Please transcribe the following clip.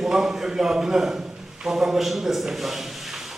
Olan evladını, vatandaşını destekler.